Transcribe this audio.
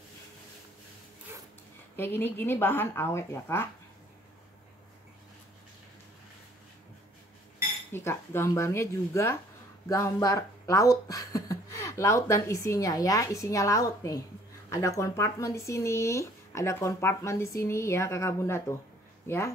Kayak gini-gini bahan awet ya kak. Nih kak, gambarnya juga gambar laut. Laut dan isinya ya, isinya laut nih. Ada kompartemen di sini, ada kompartemen di sini ya kakak bunda tuh. Ya.